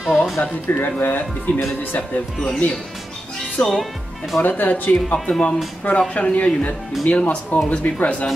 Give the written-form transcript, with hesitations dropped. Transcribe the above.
Or that's the period where the female is receptive to a male. So, in order to achieve optimum production in your unit, the male must always be present.